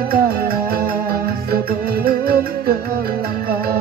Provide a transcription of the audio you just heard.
Datanglah sebelum terlambat.